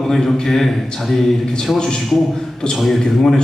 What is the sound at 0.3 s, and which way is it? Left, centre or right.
Mantra, centre.